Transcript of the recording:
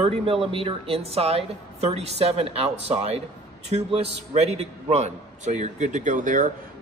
30 millimeter inside, 37 outside, tubeless, ready to run. So you're good to go there.